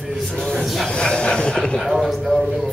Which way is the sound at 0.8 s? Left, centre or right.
Centre.